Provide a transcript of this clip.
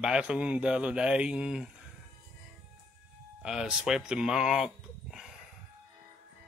Bathroom the other day. Swept the mop.